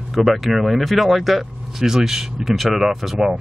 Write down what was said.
Go back in your lane. If you don't like that, it's easily, you can shut it off as well.